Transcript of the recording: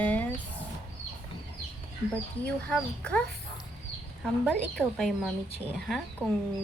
But you have cough. Hambal ikaw kay Mommy Chi, ha? Kung